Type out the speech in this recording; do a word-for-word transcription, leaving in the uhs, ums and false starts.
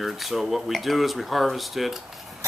So what we do is we harvest it.